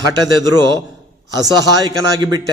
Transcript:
ಹಠದೆದುರು ಅಸಹಾಯಕನಾಗಿ ಬಿಟ್ಟೆ.